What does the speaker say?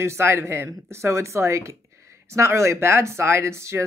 Side of him. So it's like, it's not really a bad side. It's just